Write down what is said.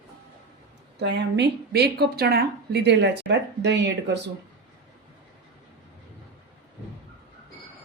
તો અહીંયા મેં 2 કપ ચણા લીધેલા છે. બાદ દહીં એડ કરશું.